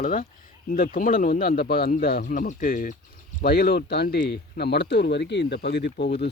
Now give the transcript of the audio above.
தான் இந்த குமணன் வந்து அந்த நமக்கு வயலூர் தாண்டி நம்ம மடத்தூர் வரைக்கும் இந்த பகுதி போகுதுன்னு.